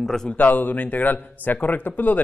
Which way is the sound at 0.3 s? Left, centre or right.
Left.